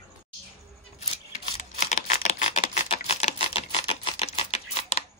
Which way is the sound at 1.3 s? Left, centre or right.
Left.